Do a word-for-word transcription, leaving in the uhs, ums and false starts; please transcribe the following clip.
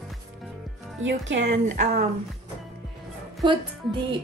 You can um, put the